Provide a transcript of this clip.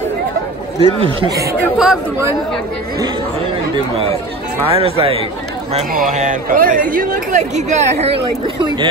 Didn't It popped one finger. Didn't even do much. Mine was like my whole hand felt like. You look like you got hurt like really.